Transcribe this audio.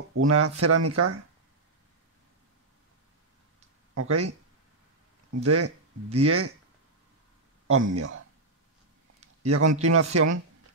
Una cerámica, ok, de 10 ohmios. Y a continuación